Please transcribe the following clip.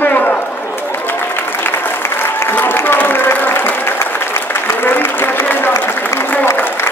Un applauso ai ragazzi dell'Olimpia Gedas di Sulmona.